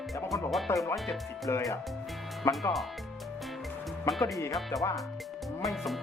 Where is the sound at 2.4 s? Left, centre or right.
Left.